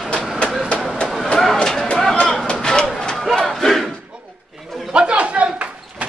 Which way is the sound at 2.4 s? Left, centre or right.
Centre.